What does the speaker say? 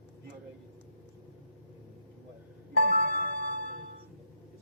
Araya getirdim.